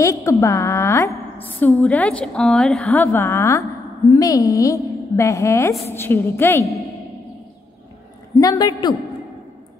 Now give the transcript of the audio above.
एक बार सूरज और हवा में बहस छिड़ गई। Number 2.